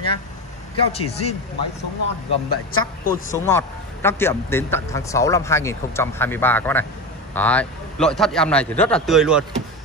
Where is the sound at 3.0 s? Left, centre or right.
Left.